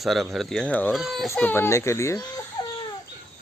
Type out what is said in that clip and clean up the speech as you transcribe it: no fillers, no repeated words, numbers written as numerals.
सारा भर दिया है और इसको बनने के लिए।